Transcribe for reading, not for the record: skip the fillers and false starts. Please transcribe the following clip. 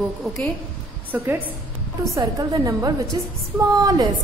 Book. Okay, so kids, to circle the number which is smallest.